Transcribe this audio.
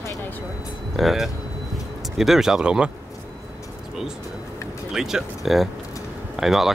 Tie-dye shorts. Yeah. You do it yourself at home, like? I suppose. Yeah. Bleach it. Yeah. I'm not.